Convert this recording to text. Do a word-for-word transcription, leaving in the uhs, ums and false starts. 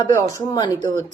অসম্মানিত হচ্ছে।